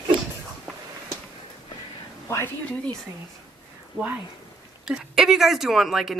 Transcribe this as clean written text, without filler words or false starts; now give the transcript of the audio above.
Why do you do these things? Why? If you guys do want like an